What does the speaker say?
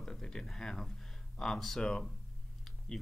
That they didn't have. So you've